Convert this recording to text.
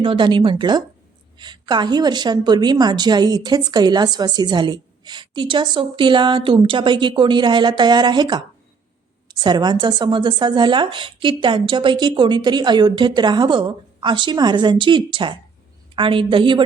विनोदानी म्हटलं, काही वर्षांपूर्वी माझी आई इथेच कैलासवासी झाली. तिच्या सोबतीला तुमच्यापैकी कोणी राहायला तयार आहे का? सर्वांचा समज असा झाला की त्यांच्यापैकी कोणीतरी अयोध्येत राहावं अशी महाराजांची इच्छा आहे. आणि दही.